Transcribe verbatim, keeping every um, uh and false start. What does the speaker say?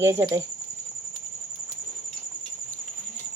घ्यायच्यात आहे.